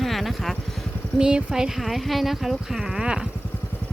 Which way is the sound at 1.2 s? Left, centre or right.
Centre.